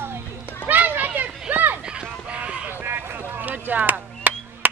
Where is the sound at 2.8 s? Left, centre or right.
Right.